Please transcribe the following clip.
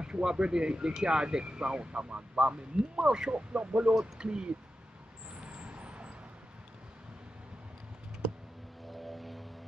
Show a brother the car deck from out a man, but me mash up no blood clean.